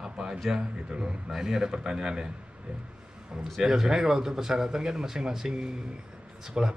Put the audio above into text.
Apa aja gitu loh. Nah, ini ada pertanyaannya ya, Om Agus ya. Ya sebenarnya kalau untuk persyaratan kan masing-masing sekolah.